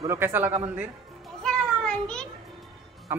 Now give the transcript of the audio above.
बोलो कैसा लगा मंदिर? कैसा लगा मंदिर? हम।